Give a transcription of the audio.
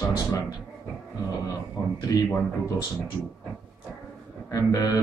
Transplant on 3/1/2002. And